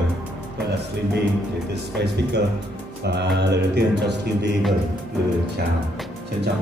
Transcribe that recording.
Tôi là Slim B đến từ Space Speaker và lời đầu tiên cho Slim B gửi lời chào trân trọng.